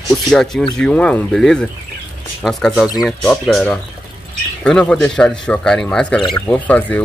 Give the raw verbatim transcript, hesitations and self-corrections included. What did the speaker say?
os filhotinhos de um a um, beleza? Nosso casalzinho é top, galera, ó. Eu não vou deixar eles chocarem mais, galera. Vou fazer